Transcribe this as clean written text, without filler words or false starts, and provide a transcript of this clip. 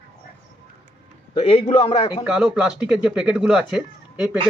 তো এইগুলো আমরা এখন কালো প্লাস্টিকের যে প্যাকেটগুলো আছে, এই প্যাকেট।